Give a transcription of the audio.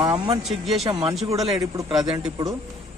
మా అమ్మని చెక్ చేసే మనిషి కూడా లేడు ఇప్పుడు ప్రజెంట్. ఇప్పుడు.